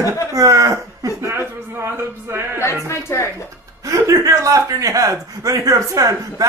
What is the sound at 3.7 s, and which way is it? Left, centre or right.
A man's voice, right.